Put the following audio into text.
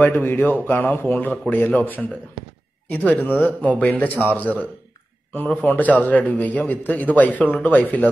ആയിട്ട് വീഡിയോ കാണാം, ഫോണിൽ റെക്കോർഡ് ചെയ്യാൻ ഓപ്ഷൻ ഉണ്ട്. ഇത് വരുന്നത് മൊബൈലിന്റെ ചാർജർ, നമ്മുടെ ഫോണിന്റെ ചാർജറായിട്ട് ഉപയോഗിക്കാം. വിത്ത് ഇത് വൈഫൈ ഉള്ളുണ്ട്, വൈഫൈ ഇല്ലാത്ത.